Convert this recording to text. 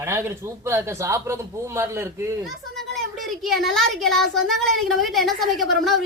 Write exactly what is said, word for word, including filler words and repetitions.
வடாகரி சூப்பரா இருக்க, சாப்பிடறதுக்கும் பூ மாதிரில இருக்கு. சொந்தங்களே எப்படி இருக்கியா? நல்லா இருக்கீங்களா? சொந்தங்களே, இன்னைக்கு நம்ம வீட்டுல என்ன சமைக்க போறோம்னா.